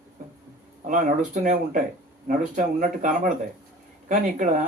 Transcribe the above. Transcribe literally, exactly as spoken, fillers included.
అలా నడుస్తూనే ఉంటాయి, నడుస్తూ ఉన్నట్టు కనబడతాయి. కానీ ఇక్కడ.